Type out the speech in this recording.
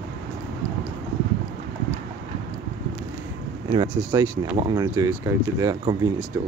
Anyway, to the station now. What I'm going to do is go to the convenience store.